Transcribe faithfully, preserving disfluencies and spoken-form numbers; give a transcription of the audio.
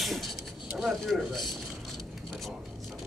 I'm not doing it right. Wait, hold on.